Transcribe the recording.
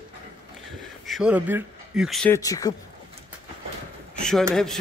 Şöyle bir yükseğe çıkıp şöyle hepsi.